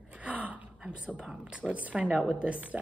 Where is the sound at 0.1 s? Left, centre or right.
Right.